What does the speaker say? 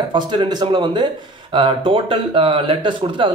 First ரெண்டு சம்ல வந்து total letters கொடுத்துட்டு.